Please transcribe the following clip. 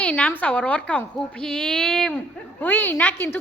น้ำเสาวรสของครูพิมพ์อุ้ยน่ากินทุก